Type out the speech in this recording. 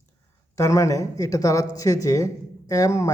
তার মানে এটা দাঁড়াচ্ছে যে এম।